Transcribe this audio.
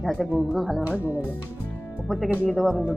যাতে গুড়গুলো ভালোভাবে গলে যায়। উপর থেকে দিয়ে দেবো আমি।